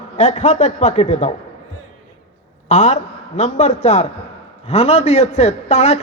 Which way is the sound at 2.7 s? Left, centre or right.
Left.